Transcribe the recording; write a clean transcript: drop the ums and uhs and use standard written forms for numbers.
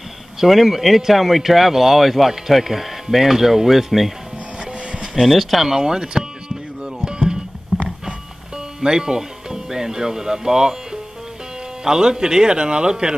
So anytime we travel, I always like to take a banjo with me. And this time I wanted to take this new little maple banjo that I bought. I looked at it and I looked at